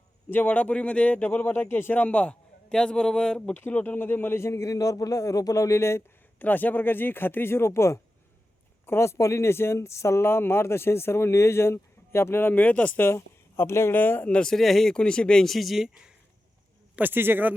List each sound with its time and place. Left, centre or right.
0.3 s a man's voice: left
3.5 s speech: left
6.4 s a man's voice: left
13.1 s speech: left
13.9 s a man's voice: left
14.3 s speech: centre
16.9 s speech: right